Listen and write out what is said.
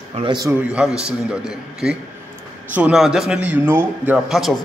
All right, so you have your cylinder there, okay? So now definitely you know there are parts of